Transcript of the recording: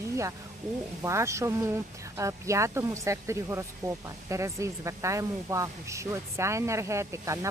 У вашому п'ятому секторі гороскопа. Терези, звертаємо увагу, що ця енергетика.